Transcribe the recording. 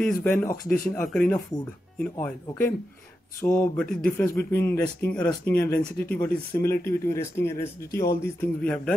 Is when oxidation occur in a food, in oil. Okay, so what is difference between rusting and rancidity? What is similarity between rusting and rancidity? All these things we have done.